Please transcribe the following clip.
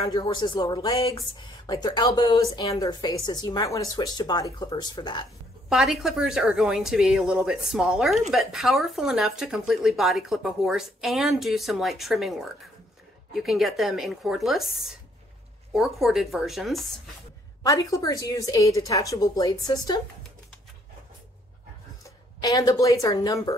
Your horse's lower legs, like their elbows and their faces. You might want to switch to body clippers for that. Body clippers are going to be a little bit smaller, but powerful enough to completely body clip a horse and do some light trimming work. You can get them in cordless or corded versions. Body clippers use a detachable blade system, and the blades are numbered.